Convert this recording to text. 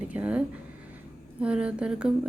ഓരോരുത്തർക്കും.